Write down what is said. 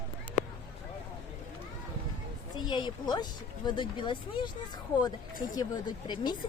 З цієї площі ведуть білосніжні сходи, які ведуть прямісінько.